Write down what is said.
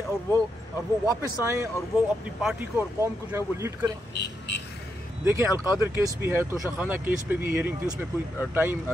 और वो वापस आएँ और वो अपनी पार्टी को और कौम को जो है वो लीड करें। देखें, अलकादिर केस भी है, तोशाखाना केस पे भी हियरिंग थी, उसमें कोई टाइम।